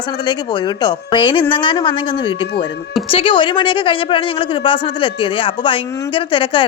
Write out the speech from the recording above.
കൃപാസനത്തിലേക്ക് പോയി കേട്ടോ. ട്രെയിൻ ഇന്നെങ്ങാനും വന്നെങ്കിൽ ഒന്ന് വീട്ടിൽ പോകുമായിരുന്നു. ഉച്ചയ്ക്ക് 1 മണിയൊക്കെ കഴിഞ്ഞപ്പോഴാണ് ഞങ്ങൾ കൃപാസനത്തിൽ എത്തിയത്. അപ്പോൾ ഭയങ്കര തിരക്കായിരുന്നു.